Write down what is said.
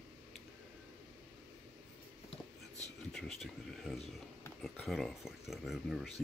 It's interesting that it has a cutoff like that. I have never seen.